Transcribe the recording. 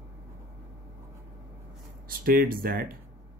States that.